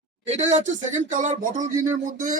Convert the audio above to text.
এটা যাচ্ছে second colour, bottle গ্রিনের মধ্যে।